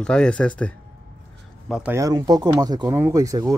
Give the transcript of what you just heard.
Es este. Batallar un poco más económico y seguro.